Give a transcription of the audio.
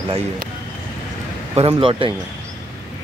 लाई है, पर हम लौटेंगे।